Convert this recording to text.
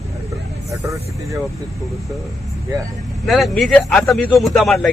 अॅट्रॉसिटीच्या बाबतीत थोडंसं हे आहे. नाही, मी जे आता मी जो मुद्दा मांडला.